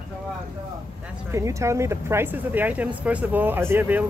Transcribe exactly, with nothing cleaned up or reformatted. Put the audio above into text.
That's right. Can you tell me the prices of the items first of all? Are they available?